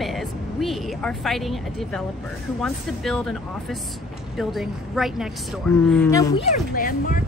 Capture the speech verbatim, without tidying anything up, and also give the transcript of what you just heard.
Is we are fighting a developer who wants to build an office building right next door. Mm. Now we are landmarked.